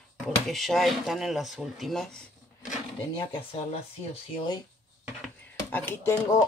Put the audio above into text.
Porque ya están en las últimas. Tenía que hacerlas sí o sí hoy. Aquí tengo